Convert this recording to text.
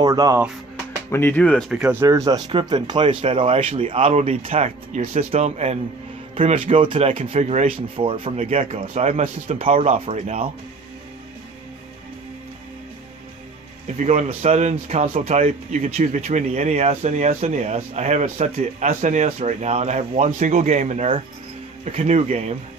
Powered off when you do this, because there's a script in place that'll actually auto-detect your system and pretty much go to that configuration for it from the get-go. So I have my system powered off right now. If you go into settings, console type, you can choose between the NES, NES, NES. I have it set to SNES right now, and I have one single game in there, a canoe game.